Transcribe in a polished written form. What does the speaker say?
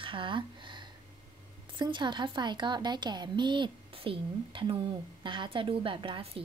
คะ ซึ่งชาวธาตุไฟก็ได้แก่เมษ สิงห์ ธนูนะคะ จะดูแบบราศี